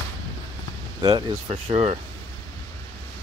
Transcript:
That is for sure.